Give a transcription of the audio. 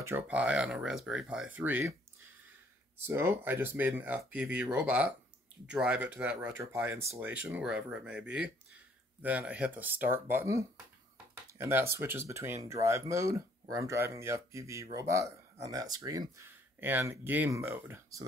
RetroPie on a Raspberry Pi 3. So I just made an FPV robot, drive it to that RetroPie installation, wherever it may be. Then I hit the start button, and that switches between drive mode, where I'm driving the FPV robot on that screen, and game mode. So